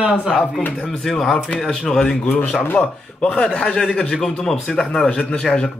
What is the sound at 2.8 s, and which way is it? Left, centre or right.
Speech, left.